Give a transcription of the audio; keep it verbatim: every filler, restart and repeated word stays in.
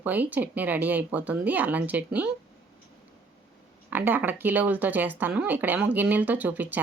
పోయి చట్నీ రెడీ అయిపోతుంది, అల్లం చట్నీ. అంటే అక్కడ కిలోలతో చేస్తాను, ఇక్కడేమో గిన్నెలతో చూపించాను.